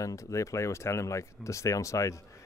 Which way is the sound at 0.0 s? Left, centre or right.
Left.